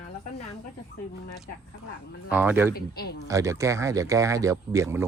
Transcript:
แล้วก็น้ำก็จะซึมมาจากข้างหลังมันไหล อ๋อเดี๋ยว เป็นแอ่ง เออเดี๋ยวแก้ให้เดี๋ยวแก้ให้เดี๋ยวเบี่ยงมันลง